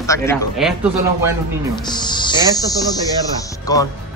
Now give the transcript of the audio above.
Táctico. Mira, estos son los buenos niños. Estos son los de guerra. Con.